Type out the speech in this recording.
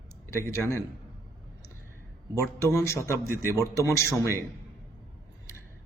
এটা কি জানেন? বর্তমান শতাব্দীতে, বর্তমান সময়ে।